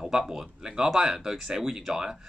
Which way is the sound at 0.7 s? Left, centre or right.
Centre.